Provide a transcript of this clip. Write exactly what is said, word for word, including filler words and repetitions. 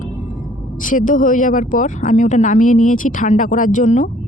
সেদ্ধ হয়ে যাবার পর আমি ওটা নামিয়ে নিয়েছি ঠান্ডা করার জন্য।